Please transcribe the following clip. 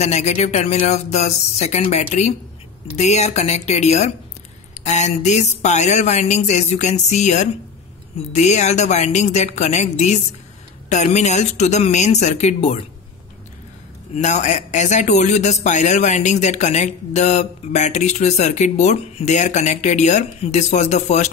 The negative terminal of the second battery, they are connected here, and these spiral windings, as you can see here, they are the windings that connect these terminals to the main circuit board. Now, as I told you, the spiral windings that connect the batteries to the circuit board, they are connected here. This was the first